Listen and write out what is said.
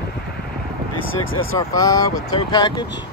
V6 SR5 with tow package.